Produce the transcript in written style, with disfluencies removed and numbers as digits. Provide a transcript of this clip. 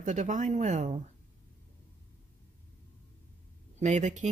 The divine will. May the